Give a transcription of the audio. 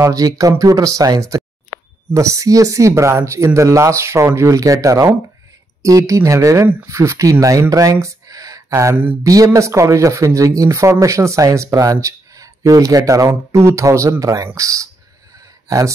Technology Computer Science, the CSE branch, in the last round you will get around 1859 ranks, and BMS College of Engineering Information Science branch you will get around 2000 ranks. And